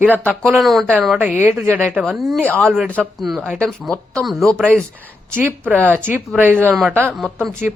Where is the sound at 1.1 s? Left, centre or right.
Right.